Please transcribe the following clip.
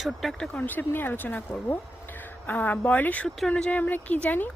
ছোট্ট একটা কনসেপ্ট নিয়ে আলোচনা করব। বয়েলের সূত্র অনুযায়ী আমরা কি জানি?